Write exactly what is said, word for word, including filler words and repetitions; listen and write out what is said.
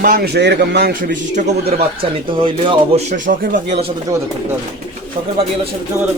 মাংস, এরকম মাংস বিশিষ্ট কবুতরের বাচ্চা নিতে হইলে অবশ্যই শখের পাখিওয়ালার সাথে যোগাযোগ করতে হবে। শখের পাখিওয়ালার সাথে যোগাযোগ।